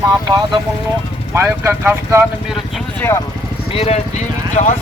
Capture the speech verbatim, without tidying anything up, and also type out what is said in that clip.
మా పాదములను, మా యొక్క కష్టాన్ని మీరు చూశారు. మీరే దీవించి.